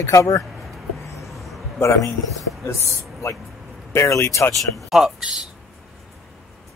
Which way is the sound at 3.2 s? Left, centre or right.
Left.